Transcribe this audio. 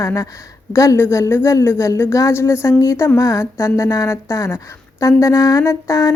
గల్లు గల్లు గల్లు గల్లు గాజుల సంగీతమా తందనానత్తాన తందనానత్తాన.